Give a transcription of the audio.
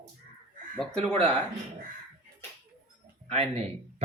భక్తులు కూడా ఆయన్ని.